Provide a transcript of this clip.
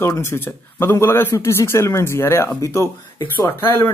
In future. मतलब तुमको लगा 56 एलिमेंट्स ही, अरे अभी तो 118 एलिमेंट।